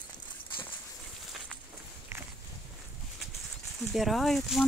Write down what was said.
Убирают вон.